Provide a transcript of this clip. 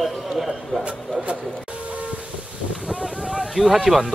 18番。